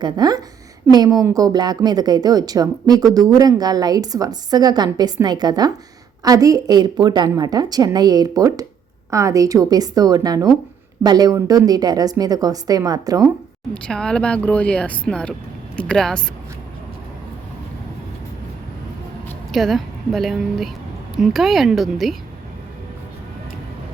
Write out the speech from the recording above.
కదా, మేము ఇంకో బ్లాక్ మీదకైతే వచ్చాము. మీకు దూరంగా లైట్స్ వరుసగా కనిపిస్తున్నాయి కదా, అది ఎయిర్పోర్ట్ అనమాట, చెన్నై ఎయిర్పోర్ట్. అది చూపిస్తూ ఉన్నాను. భలే ఉంటుంది టెర్రస్ మీదకి వస్తే మాత్రం. చాలా బాగా గ్రో చేస్తున్నారు గ్రాస్ కదా, భలే ఉంది. ఇంకా ఎండ ఉంది.